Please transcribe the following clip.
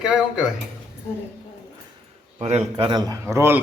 કહેવાય, શું કહેવાય? ભરેલ કરેલા રોલ.